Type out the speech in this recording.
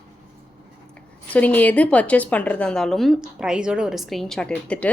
So நீங்கள் எது purchase பண்ணுறதா இருந்தாலும் ப்ரைஸோட ஒரு ஸ்க்ரீன்ஷாட் எடுத்துகிட்டு.